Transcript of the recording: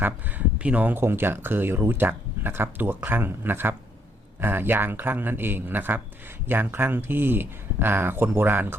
ครับ พี่น้องคงจะเคยรู้จักนะครับตัวคลั่งนะครับ ยางคลั่งนั่นเองนะครับ ยางคลั่งที่ คนโบราณเขา